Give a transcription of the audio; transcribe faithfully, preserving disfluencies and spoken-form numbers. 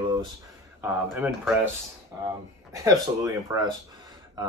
Um, I'm impressed. Um, absolutely impressed.